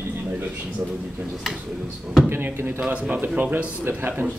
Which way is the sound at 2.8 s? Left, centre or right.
Right.